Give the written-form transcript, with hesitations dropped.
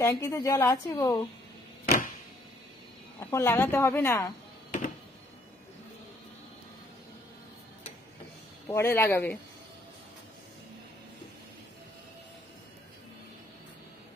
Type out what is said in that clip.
ট্যাঙ্কিতে জল আছে গো, এখন লাগাতে হবে না, পরে লাগাবে।